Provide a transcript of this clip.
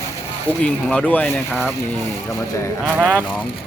อุ๊งอิงของเราด้วยนะครับ นี่ก็มาแจกอาหารน้อง